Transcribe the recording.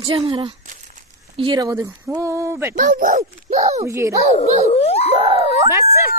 हमारा ये रहा, वो देखो वो बैठा, ये रहा। बस।